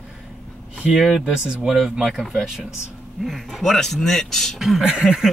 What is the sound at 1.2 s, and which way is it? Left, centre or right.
A man's voice, centre.